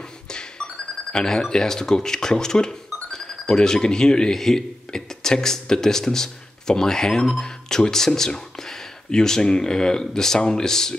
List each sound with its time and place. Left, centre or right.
0.3 s beatboxing: centre
1.2 s speech: centre